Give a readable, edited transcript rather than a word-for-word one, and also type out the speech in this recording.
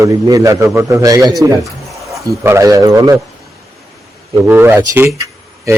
শরীর নিয়ে লটরপটর হয়ে গেছে, কি করা যাবে বলো, তবুও আছি।